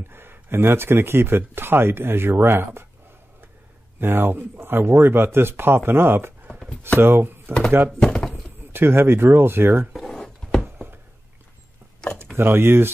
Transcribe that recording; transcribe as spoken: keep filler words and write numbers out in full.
And that's gonna keep it tight as you wrap. Now, I worry about this popping up, so I've got two heavy drills here that I'll use.